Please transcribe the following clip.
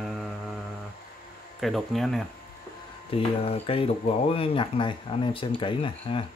Cây đục nha anh em. Thì cây đục gỗ Nhật này anh em xem kỹ nè ha.